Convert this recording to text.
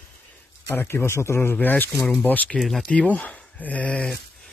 Para que vosotros veáis cómo era un bosque nativo.